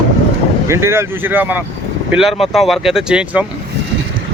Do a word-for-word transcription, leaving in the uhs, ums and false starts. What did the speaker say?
Interior చూసిరుగా, మనం pillar మొత్తం work అయితే చేయించినాం.